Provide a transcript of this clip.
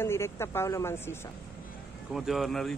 Directa, Pablo Mansilla. ¿Cómo te va, Bernardito?